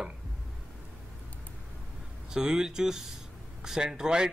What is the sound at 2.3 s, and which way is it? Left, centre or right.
Speech, centre.